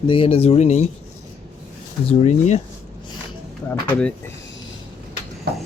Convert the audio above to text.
দেখি এটা জুড়ি নেই, জুড়ি নিয়ে তারপরে।